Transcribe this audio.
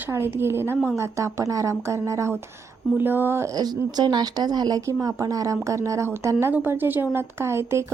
शाळेत गेले ना, मग आता आपण आराम करणार आहोत. मुलं नाश्ता झाला की मग आपण आराम करणार आहोत. त्यांना दुपारच्या जेवणात काय ते.